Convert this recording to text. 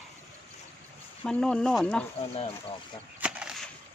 มันโน่นๆ เนาะ เอาน้ำออกก่อน